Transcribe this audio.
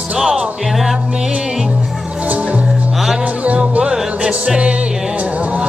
Talking at me. I don't hear a word they're saying.